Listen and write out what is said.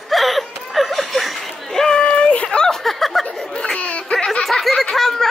Yay! Oh! It was attacking the camera.